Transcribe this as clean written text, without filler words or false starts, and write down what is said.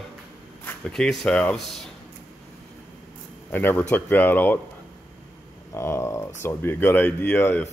the case halves. I never took that out. So it'd be a good idea if